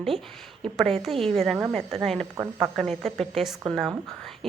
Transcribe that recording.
ఇప్పుడైతే ఈ విధంగా మెత్తగా ఎనుపుకొని పక్కనైతే పెట్టేసుకున్నాము.